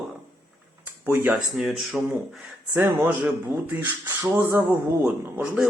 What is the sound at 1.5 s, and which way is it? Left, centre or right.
Speech, centre.